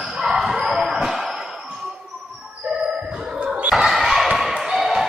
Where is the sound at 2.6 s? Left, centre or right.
Right.